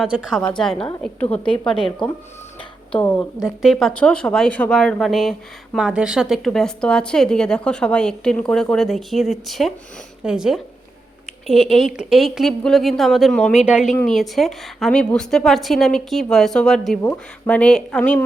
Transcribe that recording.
মাঝে খাওয়া যায় না, একটু হতেই পারে এরকম। তো দেখতেই পাচ্ছ সবাই সবার মানে মাদের সাথে একটু ব্যস্ত আছে। এদিকে দেখো সবাই অ্যাক্টিং করে করে দেখিয়ে দিচ্ছে। এই যে এই এই ক্লিপগুলো কিন্তু আমাদের মমি ডার্লিং নিয়েছে। আমি বুঝতে পারছি না আমি কি ভয়েস ওভার দিব, মানে আমি।